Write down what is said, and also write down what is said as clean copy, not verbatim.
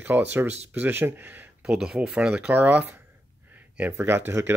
Call it service position. Pulled the whole front of the car off and forgot to hook it